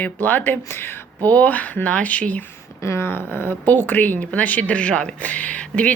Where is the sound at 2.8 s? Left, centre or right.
Left.